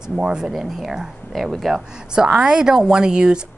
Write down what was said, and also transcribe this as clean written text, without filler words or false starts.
More of it in here. There we go. So I don't want to use